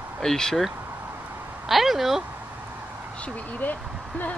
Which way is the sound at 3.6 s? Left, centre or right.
Left.